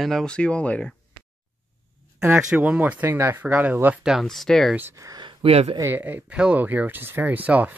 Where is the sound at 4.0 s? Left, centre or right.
Centre.